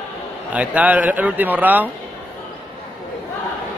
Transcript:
Ahí está el último round.